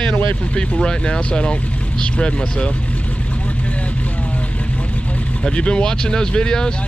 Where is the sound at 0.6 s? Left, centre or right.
Left.